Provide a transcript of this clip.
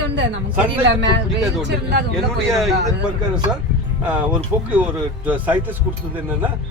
வந்து நமக்கு தெரியல, பிடிக்காது ஒண்ணு. வெளிச்சம் இருந்தா அது உள்ள போயிடும்ல, என்னுடைய இது பிரகாரம் சார், ஒரு புக்கு ஒரு சயின்டிஸ்ட் கொடுத்தது என்னன்னா.